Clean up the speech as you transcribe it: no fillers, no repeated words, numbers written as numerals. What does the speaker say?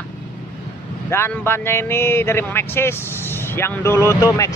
Dan bannya ini dari Maxxis, yang dulu tuh Maxxis.